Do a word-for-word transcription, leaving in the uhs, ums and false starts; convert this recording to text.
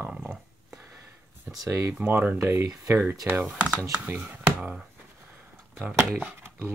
Phenomenal. It's a modern day fairy tale, essentially, uh, about a